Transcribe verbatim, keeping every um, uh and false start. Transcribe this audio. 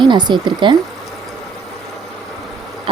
நான் சேர்த்துருக்கேன்.